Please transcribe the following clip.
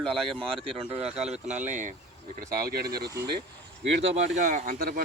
అలాగే మారుతి రెండు రకాల విత్తనాలని ఇక్కడ సాగు చేయడం జరుగుతుంది. వీటితో పాటుగా అంతర.